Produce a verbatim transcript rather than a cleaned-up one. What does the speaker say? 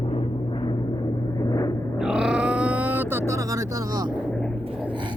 야, 따, 따라가네, 따라가.